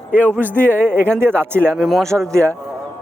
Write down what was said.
এই অফিস দিয়ে এখান দিয়ে যাচ্ছিলাম, এই মহাসড়ক দিয়ে।